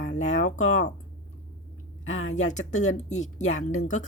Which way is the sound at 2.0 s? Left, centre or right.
Left.